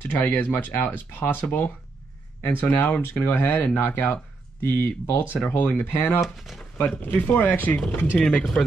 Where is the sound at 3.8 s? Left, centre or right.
Left.